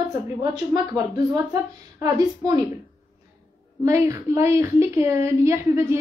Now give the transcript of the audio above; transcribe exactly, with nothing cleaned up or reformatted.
واتساب، اللي بغات تشوف ما كبر دوز واتساب راه disponible. الله يخ... الله يخليك ليا حبيبه ديالي.